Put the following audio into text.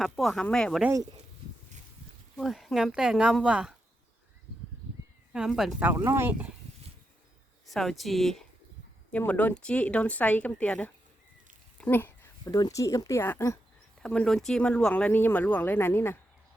หาป้อหาแม่บ่ได้ โอ้ย งามแต๊งามว่า งามปานสาวน้อย สาวจี ยังบ่โดนจิโดนไซกำเตื้อเน่อ นี่ บ่โดนจิกำเตื้อ เออ ถ้ามันโดนจิมันร่วงแล้วนี่ ยังบ่ร่วงเลยนะนี่นะ